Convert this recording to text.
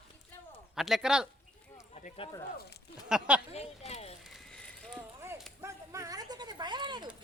అట్లా ఎక్కరాదు. మా ఆరాధ్య కదా భయం లేదు.